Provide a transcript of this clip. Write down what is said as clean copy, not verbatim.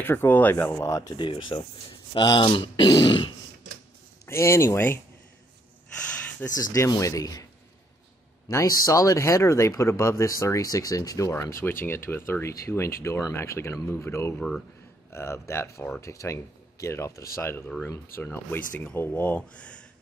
Electrical, I've got a lot to do, so anyway, this is Dimwitty. Nice solid header they put above this 36-inch door. I'm switching it to a 32-inch door. I'm actually going to move it over that far to try and get it off to the side of the room so we're not wasting the whole wall.